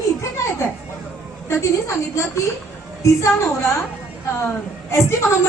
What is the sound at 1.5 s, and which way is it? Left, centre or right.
A woman's voice, left.